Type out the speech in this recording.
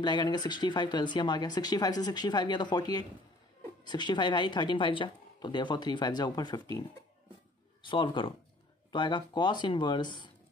करेंगे 65, तो एलसीएम आ गया। 65 से 65 गया तो 48, 65 आई 13 5 जा, तो देयरफॉर 3 5 जा ऊपर 15। सॉल्व करो तो आएगा कॉस इनवर्स।